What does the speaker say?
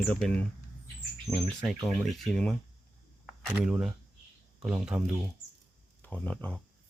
นี่ก็เป็น เหมือนไส้กรองมันอีกทีนึงมั้ง ก็ไม่รู้นะ ก็ลองทำดู ถอดน็อตออก